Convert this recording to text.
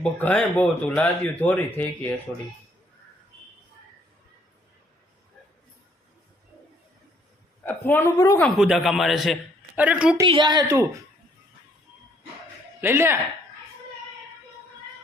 ઘાય બહુ તું લાદ્યું ધોરી થઈ ગઈ થોડી. ફોન ઉપર હું કામ કુદાકા મારે છે? અરે તૂટી જાહે, તું લઈ લે.